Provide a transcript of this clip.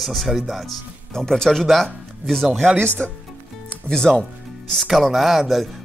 Essas realidades. Então, para te ajudar, visão realista, visão escalonada,